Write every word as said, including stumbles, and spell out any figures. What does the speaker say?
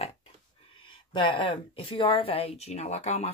But um, if you are of age, you know, like all my